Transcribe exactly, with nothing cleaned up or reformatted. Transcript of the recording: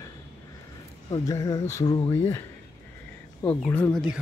अब ज़्यादा शुरू हो गई है और गुड़हल में दिखा।